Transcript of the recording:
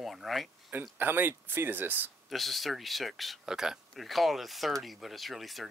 One, right? And how many feet is this? This is 36. Okay. We call it a 30, but it's really 30.